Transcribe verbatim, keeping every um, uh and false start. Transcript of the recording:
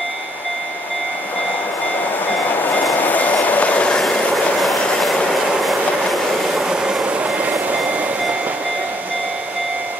(no speech)